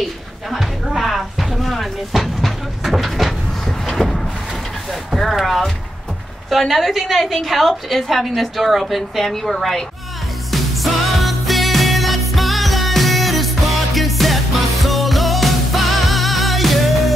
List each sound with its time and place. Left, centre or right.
0.0 s a sound: centre
5.1 s a woman's voice: centre
10.5 s music: centre